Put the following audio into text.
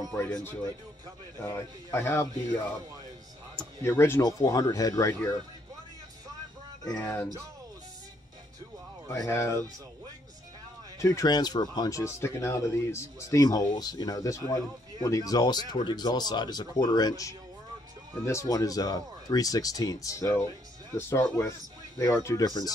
Jump right into it. I have the original 400 head right here, and I have two transfer punches sticking out of these steam holes. You know, this one on the exhaust, toward the exhaust side, is a 1/4 inch, and this one is a 3/16. So to start with, they are two different.